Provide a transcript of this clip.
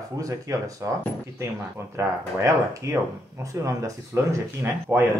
Parafuso aqui, olha só. Aqui tem uma contra-arruela aqui, ó. Não sei o nome dessa flange aqui, né? Apoia.